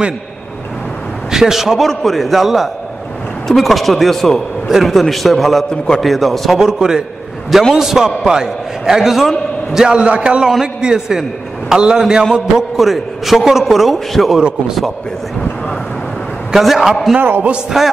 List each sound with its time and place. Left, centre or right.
1.3 s a man's voice: centre
5.7 s a man's voice: centre
6.0 s a man's voice: centre
6.6 s a man's voice: centre
9.8 s a man's voice: right
12.3 s a man's voice: centre
16.5 s a man's voice: centre
17.2 s speech: right
17.8 s a man's voice: centre